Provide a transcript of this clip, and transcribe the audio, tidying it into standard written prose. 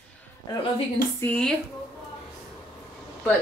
I don't know if you can see, but